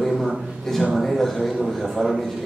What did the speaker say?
De esa manera, sabiendo que Zaffaroni